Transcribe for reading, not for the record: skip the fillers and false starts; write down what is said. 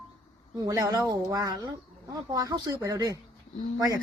หูแล้วเราว่าเราเพราะว่าเฮาซื้อไปแล้วเด้ ว่าอยาก